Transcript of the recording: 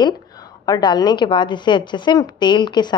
और डालने के बाद इसे अच्छे से तेल के साथ।